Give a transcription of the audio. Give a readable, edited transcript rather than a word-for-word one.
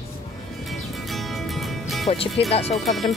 Watch your plate, that's all covered in